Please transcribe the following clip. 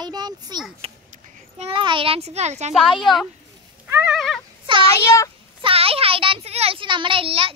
Hide and seek. ഞങ്ങൾ hide and seek കളിച്ചാൽ സായിയോ? Sai hide and seek കളിച്ച് നമ്മുടെ എല്ലാ.